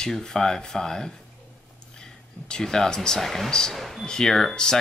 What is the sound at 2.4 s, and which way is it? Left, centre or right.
Speech, centre.